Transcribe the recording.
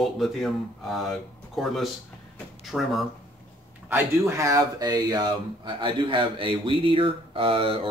Lithium cordless trimmer. I do have a weed eater or